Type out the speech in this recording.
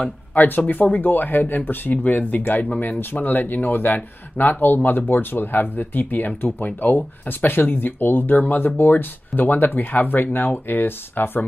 Alright, so before we go ahead and proceed with the guide, my man, I just want to let you know that not all motherboards will have the TPM 2.0, especially the older motherboards. The one that we have right now is from